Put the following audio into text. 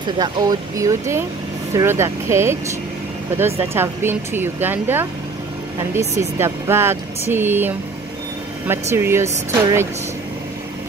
To the old building through the cage, for those that have been to Uganda. And this is the bag team material storage.